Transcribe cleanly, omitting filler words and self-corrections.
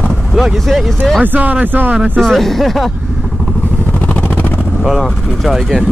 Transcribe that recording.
Look, you see it? You see it? I saw it, I saw it, I saw it. Hold on, let me try again.